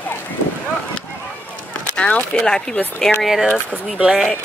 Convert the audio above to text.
I don't feel like people staring at us because we black.